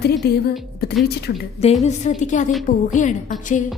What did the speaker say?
അതിനെ ദേവ് ഉപദ്രവിച്ചിട്ടുണ്ട്. ദേവ് ശ്രദ്ധിക്കാതെ പോവുകയാണ്. പക്ഷേ